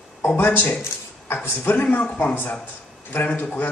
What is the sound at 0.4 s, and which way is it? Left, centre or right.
A man's voice, left.